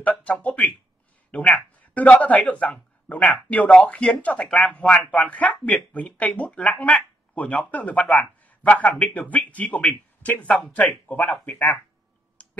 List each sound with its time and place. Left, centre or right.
0.0 s a man's voice: centre
11.1 s speech: centre
11.4 s speech: left
12.4 s finger snapping: centre